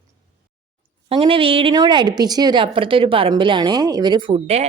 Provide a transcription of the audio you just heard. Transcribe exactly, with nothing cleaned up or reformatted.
അങ്ങനെ വീടിനോട് അടുപ്പിച്ച് ഒരു അപ്പുറത്തെ ഒരു പറമ്പിലാണ് ഇവർ ഫുഡ്.